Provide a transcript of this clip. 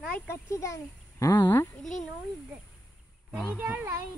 ನಾಯಿ ಕಚ್ಚಿದಾನೆ. ಹಾಂ, ಇಲ್ಲಿ ನೋವಿದ್ದೆ. ಕೈಗೆಲ್ಲ.